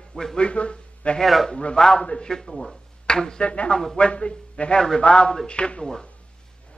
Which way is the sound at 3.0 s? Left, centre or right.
Left.